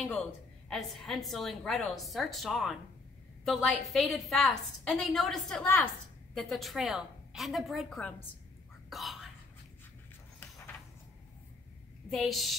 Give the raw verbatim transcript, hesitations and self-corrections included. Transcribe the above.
Tangled as Hänsel and Gretel searched on. The light faded fast, and they noticed at last that the trail and the breadcrumbs were gone. They